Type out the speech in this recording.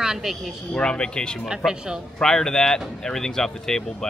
On vacation We're on vacation mode. Official. Prior to that, everything's off the table, but.